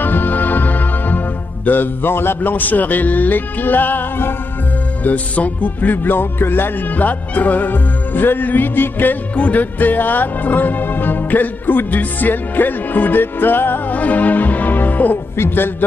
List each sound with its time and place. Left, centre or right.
0.0 s music: left
1.7 s a man's voice: left
2.5 s speech: left
5.0 s speech: left
7.0 s speech: left
9.3 s speech: left
13.9 s music: left
15.3 s a man's voice: left